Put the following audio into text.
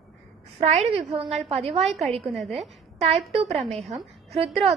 Fried വിഭവങ്ങൾ പതിവായി കഴിക്കുന്നത് ടൈപ്പ് 2 പ്രമേഹം, ഹൃദ്രോഗം.